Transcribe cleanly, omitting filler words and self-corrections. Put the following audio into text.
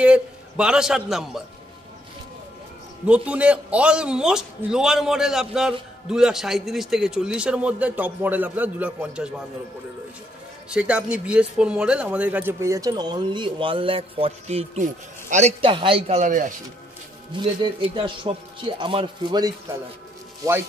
এর Barasat number. নতুনে almost lower model আপনার 2 লাখ 37 থেকে 40-এর মধ্যে, টপ মডেল আপনার 2 লাখ 50-52-র উপরে রয়েছে। সেটা আপনি BS4 model আমাদের কাছে পেয়ে যাচ্ছেন অনলি 1 লাখ 42। আরেকটা হাই কালারে আসি বুলেটের, এটা সবচেয়ে আমার favourite colour, white.